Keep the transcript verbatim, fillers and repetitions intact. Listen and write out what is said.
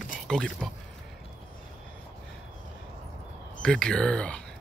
Go get the ball. Good girl.